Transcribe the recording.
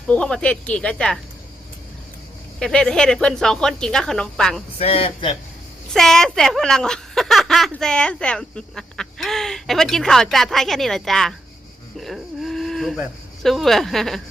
ปูของประเทศกรีกก็จ้ะเฮ็ดให้เพิ่นสองคนกินกับขนมปัง แซ่บแซ่บ แซ่บแซ่บฝรั่ง แซ่บแซ่บให้เพิ่นกินข้าวจ้าท้ายแค่นี้เหรอจ้า รูปแบบ ซุปเปอร์